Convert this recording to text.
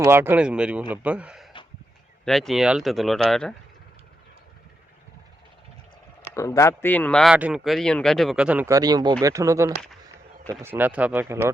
વાઘણ જ મર્યું લગભગ. રાતી હાલતો તો લોટા હેઠા દાંતી ને માઠ ને કર્યું ને કાઢ્યો, કથન કર્યું, બહુ બેઠો નતો ને, તો પછી નાથા પર લોટ.